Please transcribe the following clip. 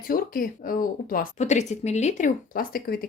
Цюрки у пласт по 30 мл, пластикові.